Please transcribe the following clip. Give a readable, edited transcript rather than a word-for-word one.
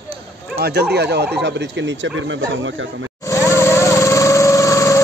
हाँ जल्दी आ जाओ हाथीशाह ब्रिज के नीचे, फिर मैं बताऊंगा क्या काम है।